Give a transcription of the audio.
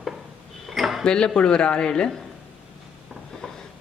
வெள்ளைப்பூடு ஒரு 6-7.